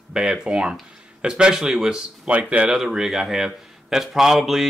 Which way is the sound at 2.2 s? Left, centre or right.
Centre.